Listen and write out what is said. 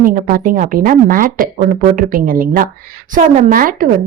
நீங்கள் பார்த்தீங்க அப்படின்னா மேட் ஒன்று போட்டிருப்பீங்க இல்லைங்களா? ஸோ அந்த மேட் வந்து